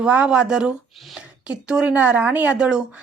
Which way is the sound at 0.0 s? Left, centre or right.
Centre.